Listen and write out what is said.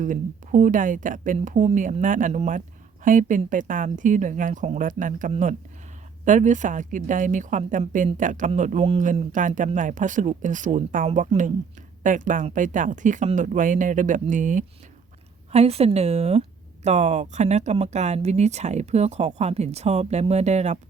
น ผู้ใดจะเป็นผู้มีอำนาจอนุมัติ ให้เป็นไปตามที่หน่วยงานของรัฐนั้นกำหนด รัฐวิสาหกิจใดมีความจำเป็นจะกำหนดวงเงินการจำหน่ายพัสดุเป็นศูนย์ตามวรรคหนึ่ง แตกต่างไปจากที่กำหนดไว้ในระเบียบนี้ ให้เสนอต่อคณะกรรมการวินิจฉัยเพื่อขอความเห็นชอบ และเมื่อได้รับ